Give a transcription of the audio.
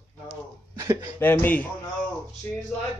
No. That me. Oh no. She's like.